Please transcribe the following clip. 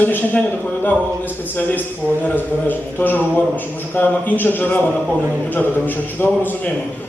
Сьогоднішній день доповідав головний спеціаліст по енергозбереженню. Теж говоримо, що ми шукаємо інші джерела наповнення бюджету, тому що чудово розуміємо,